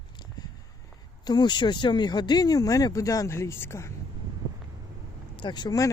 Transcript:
Тому що о 7 годині в мене буде англійська. Так що в мене.